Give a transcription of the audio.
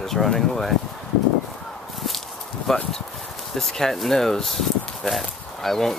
Is running away. But this cat knows that I won't.